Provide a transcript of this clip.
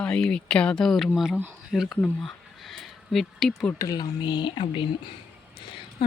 காய் வைக்காத ஒரு மரம் இருக்கணுமா, வெட்டி போட்டுடலாமே அப்படின்னு.